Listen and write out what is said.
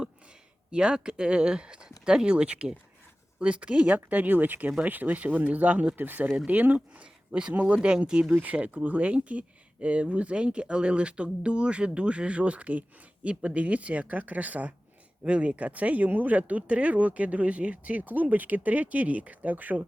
Як тарілочки. Листки як тарілочки. Бачите, ось вони загнуті всередину. Ось молоденькі йдуть ще кругленькі, вузенькі, але листок дуже-дуже жорсткий. І подивіться, яка краса велика. Це йому вже тут 3 роки, друзі. Ці клумбочки третій рік. Так що.